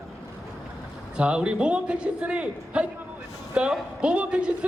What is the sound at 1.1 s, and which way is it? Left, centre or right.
A man's voice, centre.